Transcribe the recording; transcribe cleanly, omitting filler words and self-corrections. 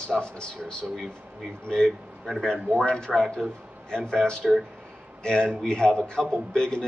Stuff this year. So we've made RenderMan more interactive and faster, and we have a couple big